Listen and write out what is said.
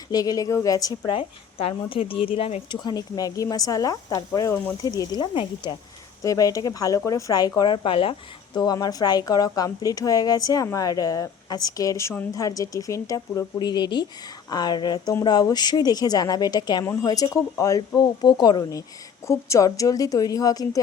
লেগে লেগেও গেছে প্রায়। তার মধ্যে দিয়ে দিলাম একটুখানি ম্যাগি মশালা, তারপরে ওর মধ্যে দিয়ে দিলাম ম্যাগিটা। তো এবার এটাকে ভালো করে ফ্রাই করার পালা। তো আমার ফ্রাই করা কমপ্লিট হয়ে গেছে। আমার আজকের সন্ধ্যার যে টিফিনটা পুরোপুরি রেডি। আর তোমরা অবশ্যই দেখে জানাবে এটা কেমন হয়েছে। খুব অল্প উপকরণে খুব চটজলদি তৈরি হওয়া কিন্তু।